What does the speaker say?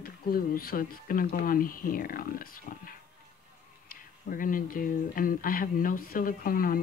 The glue, so it's gonna go on here on this one. We're gonna do, and I have no silicone on.